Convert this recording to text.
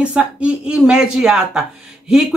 E imediata. Rico.